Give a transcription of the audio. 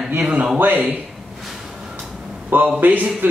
Given away? Well, basically.